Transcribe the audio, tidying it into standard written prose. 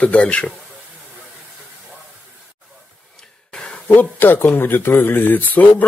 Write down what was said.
Дальше. Вот так он будет выглядеть собран.